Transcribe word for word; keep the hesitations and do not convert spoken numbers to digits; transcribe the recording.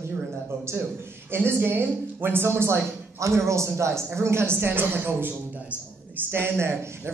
You were in that boat too. In this game, when someone's like, I'm gonna roll some dice, everyone kind of stands up like, oh, he's rolling dice. They stand there, and